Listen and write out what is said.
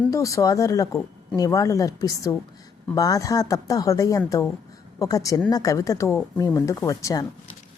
హిందూ సోదరులకు నివాళులర్పిస్తూ బాధాతప్త హృదయంతో ఒక చిన్న కవితతో మీ ముందుకు వచ్చాను.